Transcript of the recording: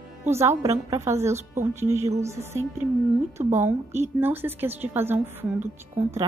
Usar o branco para fazer os pontinhos de luz é sempre muito bom e não se esqueça de fazer um fundo que contraste.